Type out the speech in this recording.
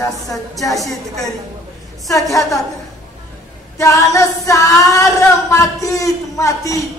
सच्चा शेतकरी सख्या तात्या, त्यानं सार मातीत माती.